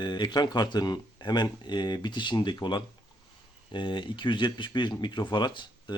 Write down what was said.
Ekran kartının hemen bitişindeki olan 271 mikrofarad.